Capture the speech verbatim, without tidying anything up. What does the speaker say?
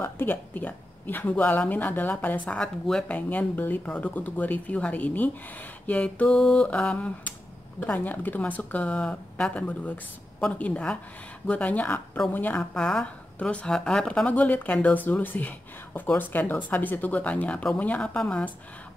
Tiga, tiga yang gue alamin adalah pada saat gue pengen beli produk untuk gue review hari ini, yaitu um, gue tanya begitu masuk ke Bath and Body Works Pondok Indah, gue tanya promonya apa. Terus eh, pertama gue lihat candles dulu sih, of course candles. Habis itu gue tanya promonya apa, Mas.